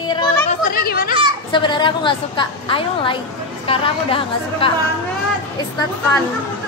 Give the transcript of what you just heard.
Roller coasternya gimana? Sebenarnya aku nggak suka. I don't like. Karena aku udah nggak suka. It's not fun.